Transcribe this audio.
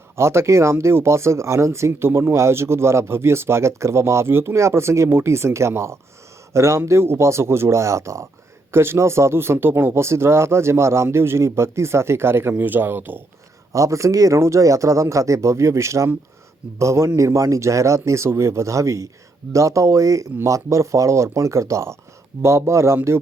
આ તકે રામદેવ ઉપાસક આનંદસિંહ તોમરનું આયોજકો દ્વારા ભવ્ય સ્વાગત કરવામાં આવ્યું હતું અને આ પ્રસંગે મોટી સંખ્યામાં રામદેવ ઉપાસકો જોડાયા હતા. કચ્છના સાધુ સંતો પણ ઉપસ્થિત રહ્યા હતા, જેમાં રામદેવજીની ભક્તિ સાથે કાર્યક્રમ યોજાયો હતો. આ પ્રસંગે રણુજા યાત્રાધામ ખાતે ભવ્ય વિશ્રામ ભવન નિર્માણની જાહેરાતને સૌએ વધાવી દાતાઓએ માતબર ફાળો અર્પણ કરતા બાબા રામદેવ.